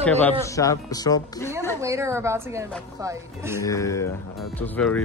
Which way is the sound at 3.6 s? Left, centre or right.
Centre.